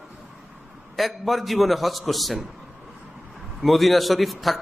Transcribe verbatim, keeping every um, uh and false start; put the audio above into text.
একবার জীবনে হজ করছেন, মদিনা শরীফ থাকতে।